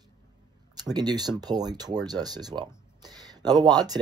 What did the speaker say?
We can do some pulling towards us as well. Now the WOD today.